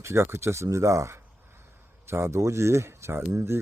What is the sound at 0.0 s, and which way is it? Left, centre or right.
Speech, right.